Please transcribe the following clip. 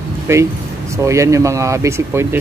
Okay? So yan yung mga basic pointers.